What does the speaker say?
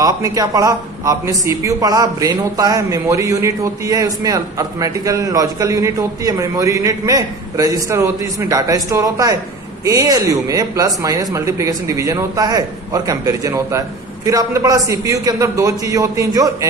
आपने क्या पढ़ा? आपने सीपीयू पढ़ा, ब्रेन होता है, मेमोरी यूनिट होती है, उसमें arithmetical logical unit होती है, मेमोरी यूनिट में रजिस्टर होती है जिसमें डाटा स्टोर होता है, एएलयू में plus minus multiplication division होता है और कंपैरिजन होता है। फिर आपने पढ़ा सीपीयू के अंदर दो चीजें होती हैं जो